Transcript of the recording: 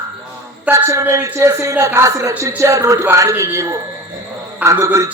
తక్షణమే చేసిన కాశీ రక్షించేటువంటి వాడివి నీవు. అందు గురించి.